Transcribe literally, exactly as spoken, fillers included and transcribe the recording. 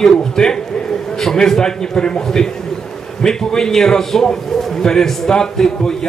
Віру в те, що ми здатні перемогти. Ми повинні разом перестати боятися.